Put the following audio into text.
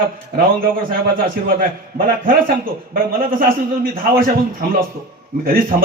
रावणगावकर साहेबाचा आशीर्वाद आहे. मला खरंच सांगतो बरं, मला तसं असेल तर मी 10 वर्षापासून थांबलो असतो, मी कधीच थांबत.